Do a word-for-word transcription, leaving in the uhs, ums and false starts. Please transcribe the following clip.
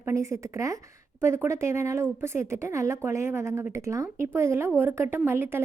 பண்ணி சேர்த்துக்கிறேன். இப்போ இது கூட தேவையான அளவு உப்பு சேர்த்துட்டு நல்லா கொலைய வதங்க விட்டுக்கலாம். இப்போ இதில் ஒரு கட்டு மல்லித்தழை.